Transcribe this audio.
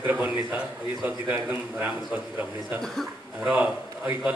बन्नेछ। यो चलचित्र एकदम राम्रो चलचित्र हुनेछ र अघि।